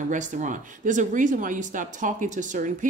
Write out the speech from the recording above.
restaurant. There's a reason why you stop talking to certain people.